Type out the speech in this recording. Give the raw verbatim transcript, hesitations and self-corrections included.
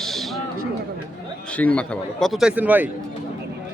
শিং মাথা ভালো। কত চাইছেন ভাই?